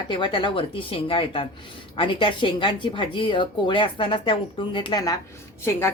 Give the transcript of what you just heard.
तेव्हा त्याला वरती शेंगा येतात आणि त्या शेंगांची भाजी कोवळ्या असतानाच त्या उपटून घेतल्या ना शेंगा.